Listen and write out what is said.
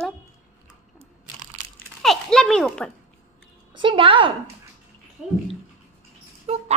Hey, let me open. Sit down. Okay.